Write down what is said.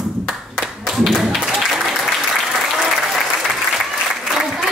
Como estás.